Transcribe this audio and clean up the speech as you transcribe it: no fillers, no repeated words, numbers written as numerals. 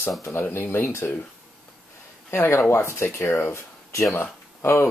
Something I didn't even mean to. And I got a wife to take care of, Jemma. Oh,